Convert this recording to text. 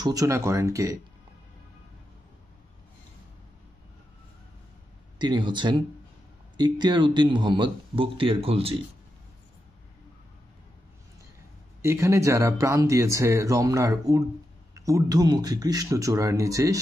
সূচনা করেন কে? তিনি হচ্ছেন ইখতিয়ার উদ্দিন মোহাম্মদ বখতিয়ার খলজি। এখানে যারা প্রাণ দিয়েছে রমনার ঊর্ধ্বমুখী কৃষ্ণচূড়ার নিচে,